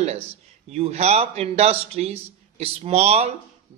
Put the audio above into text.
You have industries, small.